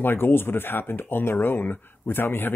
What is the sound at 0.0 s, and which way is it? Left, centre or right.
Speech, left.